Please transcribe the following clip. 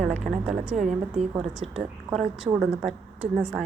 തിളയ്ക്കണേ. തിളച്ച് കഴിയുമ്പോൾ തീ കുറച്ചിട്ട് കുറച്ചുകൂടെ ഒന്ന് പറ്റുന്ന.